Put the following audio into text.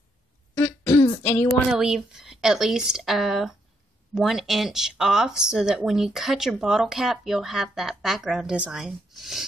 And you want to leave at least 1 inch off so that when you cut your bottle cap, you'll have that background design.